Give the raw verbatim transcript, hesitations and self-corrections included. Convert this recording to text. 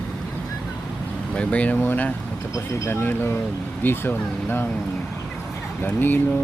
Bye-bye na muna. Ito po si Danilo Dizon ng Danilo.